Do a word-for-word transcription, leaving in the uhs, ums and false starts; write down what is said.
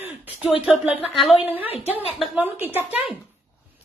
ជួយធ្វើផ្លូវថ្នល់អាលុយហ្នឹងហើយអញ្ចឹងអ្នកដឹកនាំគេចាត់ចែង។